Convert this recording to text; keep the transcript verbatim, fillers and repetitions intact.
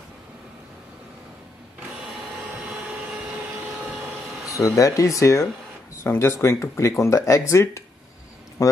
So that is here. So I'm just going to click on the exit.